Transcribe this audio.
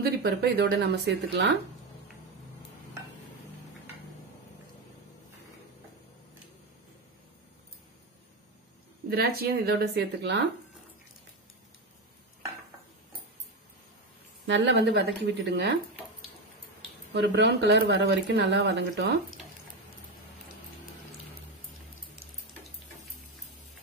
முந்திரி பருப்பை இதோட நம்ம சேர்த்துக்கலாம். திராட்சையும் இதோட சேர்த்துக்கலாம். நல்லா வந்து வதக்கி விட்டுடுங்க. ஒரு பிரவுன் கலர் வர வரைக்கும் நல்லா வதங்கட்டும்.